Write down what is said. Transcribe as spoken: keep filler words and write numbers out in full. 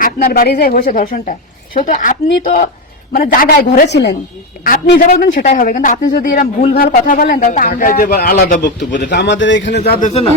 আপনার বাড়ি যাই হয়েছে ধর্ষণটা, সে তো আপনি তো মানে জায়গায় ঘরে ছিলেন, আপনি যা বলবেন সেটাই হবে, কিন্তু আপনি যদি এরকম ভুল ভাল কথা বলেন তাহলে তো আমরা ঢাকায় যে আবার আলাদা বক্তব্য দিচ্ছে, আমাদের এখানে যা দিচ্ছে না।